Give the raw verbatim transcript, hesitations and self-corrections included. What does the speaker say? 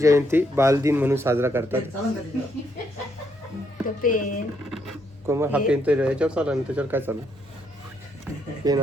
जयंती बालदिन म्हणून साजरा करतात. तो पेन. कोमल, हा पेन तर याच्यावर चालू आणि त्याच्यावर काय चालू पेन?